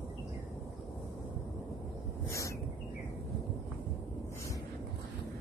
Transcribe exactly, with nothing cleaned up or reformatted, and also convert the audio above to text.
(no speech)